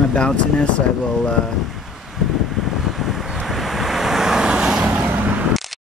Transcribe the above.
Bounciness, I will.